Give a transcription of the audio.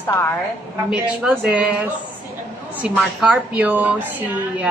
Star. Mitch Valdez, si Mark Carpio, si